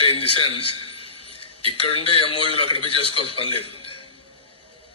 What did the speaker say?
In the sense, ఇక్కడుండే ఎంఓయూలు అక్కడ పోయి చేసుకోవాల్సిన పని లేదు.